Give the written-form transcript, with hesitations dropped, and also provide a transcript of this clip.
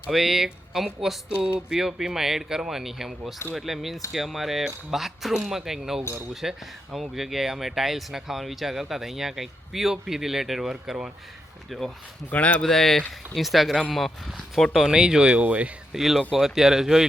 હવે એક અમુક વસ્તુ પીઓપીમાં એડ કરવાની છે. અમુક વસ્તુ એટલે મીન્સ કે અમારે બાથરૂમમાં કંઈક નવું કરવું છે. અમુક જગ્યાએ અમે ટાઇલ્સ નખાવાનો વિચાર કરતા હતા, અહીંયા કંઈક POP related work કરવાનું. જો ઘણા બધાએ ઇન્સ્ટાગ્રામમાં ફોટો નહીં જોયો હોય તો એ લોકો અત્યારે જોઈ.